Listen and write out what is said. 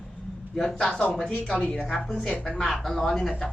เดี๋ยวจะส่งไปที่เกาหลีนะครับเพิ่งเสร็จมันหมาดร้อนๆนี่นะจับ